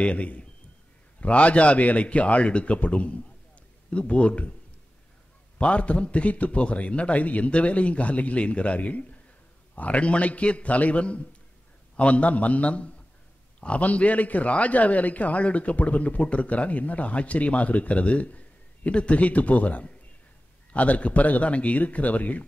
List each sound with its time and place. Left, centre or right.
0.0 s a man's voice: left
5.6 s a man's voice: left